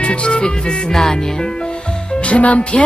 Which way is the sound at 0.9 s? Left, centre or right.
Centre.